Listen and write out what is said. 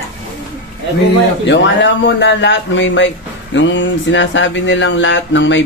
Yung alam mo na lahat may yung sinasabi nilang lahat ng may.